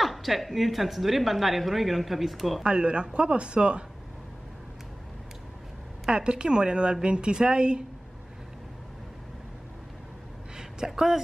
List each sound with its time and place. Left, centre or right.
0.0 s speech: centre
2.6 s speech: right
6.0 s speech: right
10.9 s speech: centre